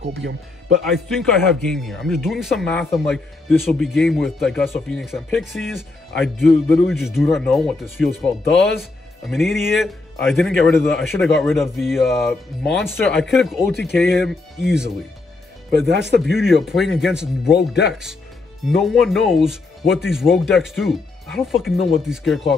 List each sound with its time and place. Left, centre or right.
0.9 s speech: centre
15.7 s speech: right
16.3 s speech: centre
17.6 s speech: left
18.7 s speech: centre